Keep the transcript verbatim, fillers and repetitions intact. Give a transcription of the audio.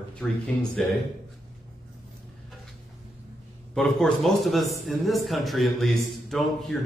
Three Kings Day. But of course, most of us in this country at least don't hear